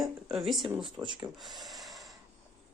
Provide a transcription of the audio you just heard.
8 листочків.